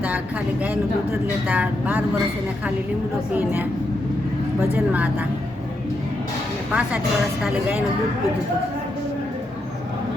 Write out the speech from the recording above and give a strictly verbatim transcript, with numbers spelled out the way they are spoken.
ખાલી ગાયનું દૂધ જ લેતા. બાર વર્ષ એને ખાલી લીમડો પીને ભજનમાં હતા અને પાસઠ વર્ષ ખાલી ગાયનું દૂધ પીધું હતું.